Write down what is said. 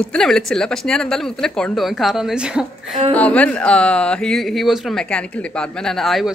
മുത്തിനെ വിളിച്ചില്ല, പക്ഷെ ഞാൻ എന്തായാലും മുത്തിനെ കൊണ്ടുപോകും. കാരണം എന്ന് വെച്ചാൽ അവൻ he was from mechanical department and I was.